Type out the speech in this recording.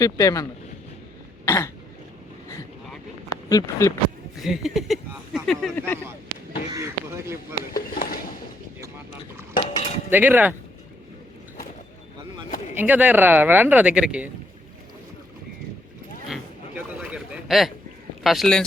Flip ఏమన్నా flip flip. దగ్గర రా, ఇంకా దగ్గర రా, రండి రా దగ్గరికి. ఏ ఫస్ట్ నుంచి.